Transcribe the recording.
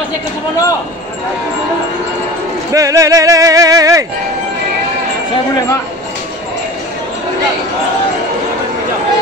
Le, le, le, le. 1.500.